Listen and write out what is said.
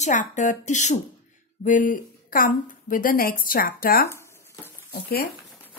Chapter tissue will come with the next chapter. Okay.